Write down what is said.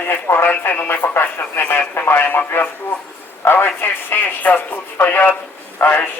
Є по Гранцину, ми поки що з ними не маємо зв'язку. Але ці всі зараз тут стоять. А ще